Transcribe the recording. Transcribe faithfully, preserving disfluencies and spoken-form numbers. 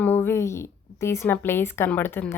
Movie తీసిన place కనబడుతుంది.